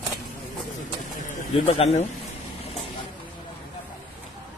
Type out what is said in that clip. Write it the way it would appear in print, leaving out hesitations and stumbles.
ยื่นประกันเร็ว